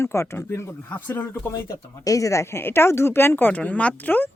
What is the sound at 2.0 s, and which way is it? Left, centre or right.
Speech, left.